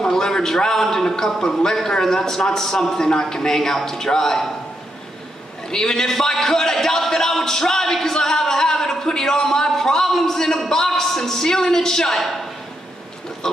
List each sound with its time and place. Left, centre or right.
0.0 s a man's voice: centre
5.7 s a man's voice: centre